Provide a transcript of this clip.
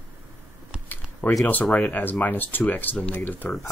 Or you can also write it as minus 2x to the negative third power.